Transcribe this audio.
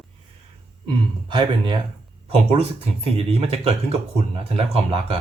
ไพ่ใบเนี้ย ผมก็รู้สึกถึงสิ่งดีๆมันจะเกิดขึ้นกับคุณนะทางด้านความรักอะ